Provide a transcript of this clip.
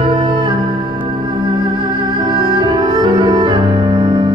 (no speech)